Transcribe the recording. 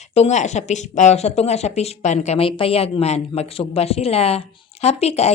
Tunga sa fish pan kay may payag man, magsugba sila. Happy kaayo.